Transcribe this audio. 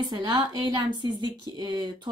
Mesela eylemsizlik.